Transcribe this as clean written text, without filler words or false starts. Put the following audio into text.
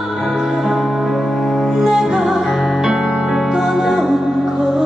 내가 떠나온.